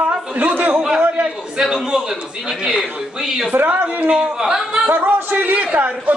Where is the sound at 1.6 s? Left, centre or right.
Centre.